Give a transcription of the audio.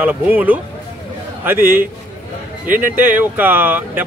భూములు అది ఏంటంటే ఒక